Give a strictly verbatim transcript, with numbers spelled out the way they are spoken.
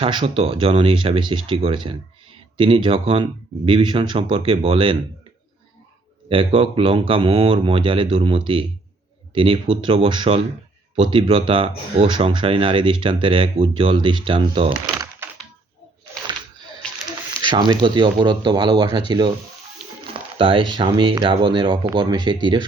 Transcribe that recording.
শাশ্বত জননী হিসাবে সৃষ্টি করেছেন। তিনি যখন বিভীষণ সম্পর্কে বলেন, একক লঙ্কা মোর মজালে দুর্মতি, তিনি পুত্রবৎসল, পতিব্রতা ও সংসারী নারী দৃষ্টান্তের এক উজ্জ্বল দৃষ্টান্ত। স্বামীর প্রতি অপরত্ব ভালোবাসা ছিল, তাই স্বামী রাবণের অপকর্মে সে তিরস্কার।